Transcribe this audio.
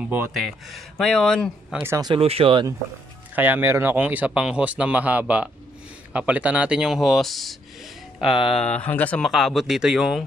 Bote. Ngayon, ang isang solusyon, kaya meron akong isa pang hose na mahaba. Papalitan natin yung hose hanggang sa makaabot dito yung